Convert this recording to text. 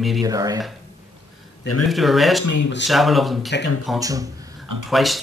Immediate area. They moved to arrest me, with several of them kicking, punching and twice.